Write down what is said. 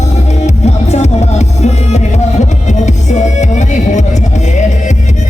ถามเจ้ามาคนได้ว่าความทุกข์ส่วนอยู่ในหัวใจ